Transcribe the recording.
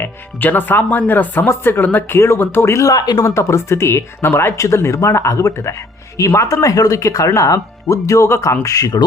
ಜನಸಾಮಾನ್ಯರ ಸಮಸ್ಯೆಗಳನ್ನ ಕೇಳುವಂಥವ್ರಿಲ್ಲ ಎನ್ನುವಂಥ ಪರಿಸ್ಥಿತಿ ನಮ್ಮ ರಾಜ್ಯದಲ್ಲಿ ನಿರ್ಮಾಣ ಆಗಿಬಿಟ್ಟಿದೆ. ಈ ಮಾತನ್ನ ಹೇಳೋದಕ್ಕೆ ಕಾರಣ ಉದ್ಯೋಗಕಾಂಕ್ಷಿಗಳು.